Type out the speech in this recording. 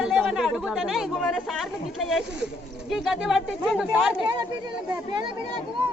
లేవని అడుగుతేనే ఇగో మన సార్ని గిట్ల చేసిండు, ఈ గది పట్టించిండు సార్ని. పేద బిడ్డలకు.